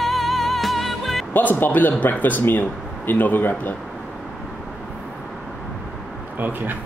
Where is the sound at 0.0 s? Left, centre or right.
Centre.